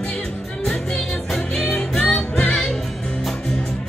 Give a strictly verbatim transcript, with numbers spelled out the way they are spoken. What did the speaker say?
I'm nothing is forgive no crime.